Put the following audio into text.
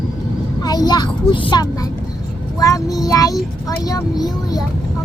Allahu samad. Lam yalid walam yulad.